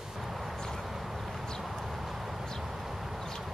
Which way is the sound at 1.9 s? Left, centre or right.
Centre.